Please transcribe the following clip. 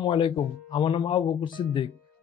আলাইকুম, আমার নাম আবু বকর সিদ্দিক।